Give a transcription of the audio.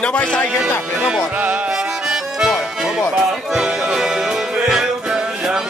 Não vai sair gente na frente, vambora. Bora, vambora.